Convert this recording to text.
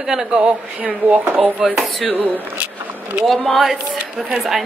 We're gonna go and walk over to Walmart because I